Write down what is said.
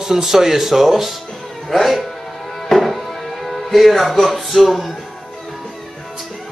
And soya sauce, right? Here I've got some